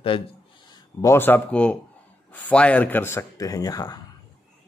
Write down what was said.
Boss आपको fire कर सकते हैं यहाँ।